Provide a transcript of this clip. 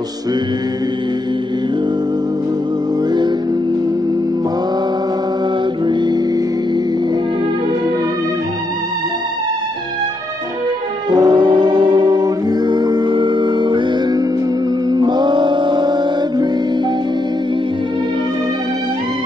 See you in my dreams. Hold you in my dreams.